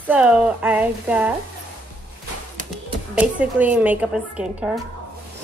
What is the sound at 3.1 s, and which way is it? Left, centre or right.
A woman's voice, centre.